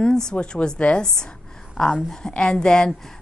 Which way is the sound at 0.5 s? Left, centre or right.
Left.